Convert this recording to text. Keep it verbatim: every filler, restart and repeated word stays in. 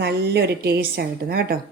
നല്ലൊരു ടേസ്റ്റാണ് കിട്ടുന്നത് കേട്ടോ.